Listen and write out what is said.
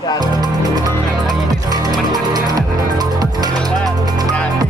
ว่างาน